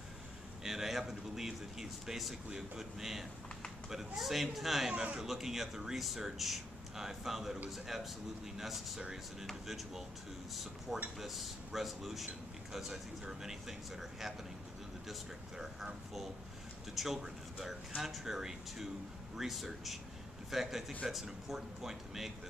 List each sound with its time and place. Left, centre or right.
0.7 s speech: centre
4.9 s speech: centre
5.2 s speech: centre
15.0 s speech: centre